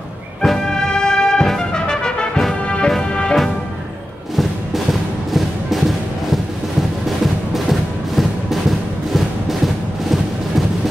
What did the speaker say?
(no speech)